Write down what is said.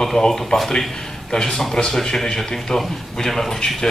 To auto patrí. Takže som presvedčený, že týmto budeme určite.